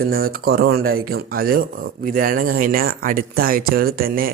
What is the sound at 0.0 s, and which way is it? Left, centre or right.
Speech, right.